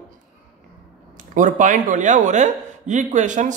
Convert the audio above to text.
ஒரு பாயிண்ட் வழியாக ஒரு ஈக்குவேஷன்.